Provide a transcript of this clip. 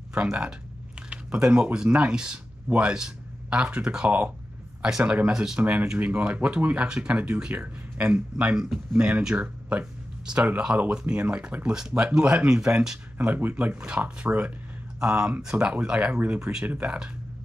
From that. But then what was nice was after the call, I sent like a message to the manager being going like, what do we actually kind of do here? And my manager like started a huddle with me and like let me vent and like we like talked through it. So that was, I really appreciated that.